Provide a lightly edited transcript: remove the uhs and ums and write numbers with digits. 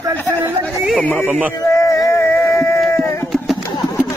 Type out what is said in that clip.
Pamma, Pamma.